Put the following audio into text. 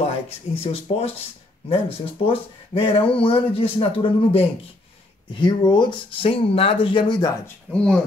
Likes em seus posts, né, nos seus posts, ganhará um ano de assinatura no Nubank Rewards sem nada de anuidade. Um ano.